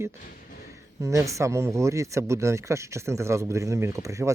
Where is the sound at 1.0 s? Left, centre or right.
Right.